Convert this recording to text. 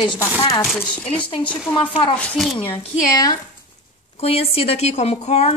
De batatas, eles têm tipo uma farofinha que é conhecida aqui como corn.